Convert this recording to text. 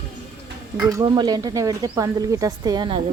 గొబ్బెమ్మలు వెంటనే పెడితే పందులు గిట్ట వస్తాయని అది.